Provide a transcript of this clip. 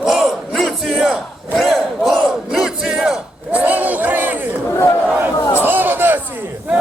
Революція! Революція! Слава Україні! Слава нації!